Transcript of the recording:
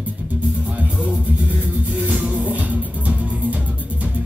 I hope you do.